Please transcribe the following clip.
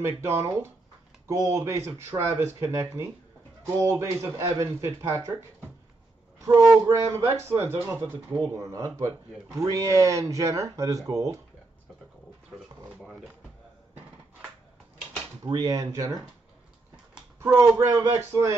McDonald. Gold base of Travis Konecny. Gold base of Evan Fitzpatrick. Program of Excellence. I don't know if that's a gold one or not, but Yeah. Brianne Jenner. That is gold. Yeah, it's got the gold sort of foil behind it. Brianne Jenner. Program of Excellence.